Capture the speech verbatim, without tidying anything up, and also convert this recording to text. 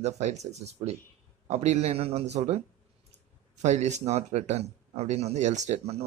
The file successfully. அப்படி இல்லை என்னென்னு வந்து சொல்கிறேன், file is not written அப்படின்னு வந்து எல்ஸ் ஸ்டேட்மெண்ட்.